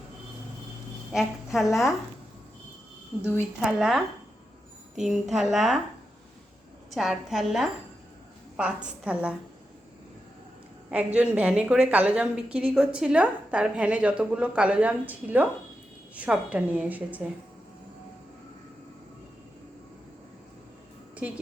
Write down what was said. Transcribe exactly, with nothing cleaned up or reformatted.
এক থালা, দুই থালা, তিন থালা, চার থালা, পাঁচ থালা। একজন ভ্যানে করে কালোজাম বিক্রি করছিল, তার ভ্যানে যতগুলো কালোজাম ছিল সবটা নিয়ে এসেছে। ঠিক।